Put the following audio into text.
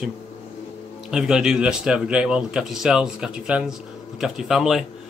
If you're going to do the rest, have a great one. Look after yourselves, look after your friends, look after your family.